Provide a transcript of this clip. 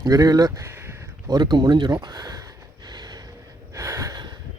விரைவில் ஒர்க்கு முடிஞ்சிடும்.